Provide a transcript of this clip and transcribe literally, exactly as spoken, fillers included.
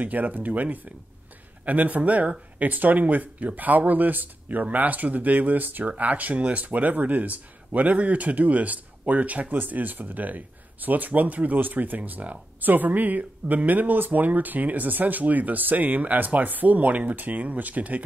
Get up and do anything. And then from there, it's starting with your power list, your master of the day list, your action list, whatever it is, whatever your to-do list or your checklist is for the day. So let's run through those three things now. So for me, the minimalist morning routine is essentially the same as my full morning routine, which can take